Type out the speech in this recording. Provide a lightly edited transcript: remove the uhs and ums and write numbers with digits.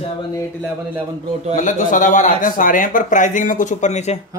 7, 8, 11, 11 Pro, 12, मतलब जो सदाबहार आते हैं सारे हैं, पर प्राइसिंग में कुछ ऊपर नीचे।